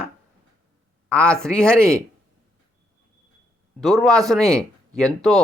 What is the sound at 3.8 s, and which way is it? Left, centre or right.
Speech, centre.